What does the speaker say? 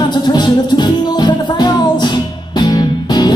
Concentration of 2-phenyl pentadiols.